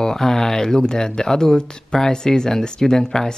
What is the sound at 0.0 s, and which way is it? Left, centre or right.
Speech, centre.